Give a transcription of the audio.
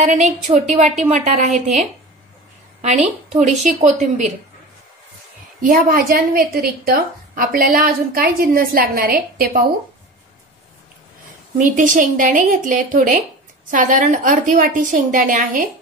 साधारण एक छोटी वाटी मटार आहे ते आणि थोडीशी कोथिंबीर. ह्या भाज्यांव्यतिरिक्त आपल्याला अजून काय जिन्नस लागणार आहे ते पाहू. मी इथे शेंगदाणे घेतले थोडे, साधारण अर्धी वाटी शेंगदाणे आहे.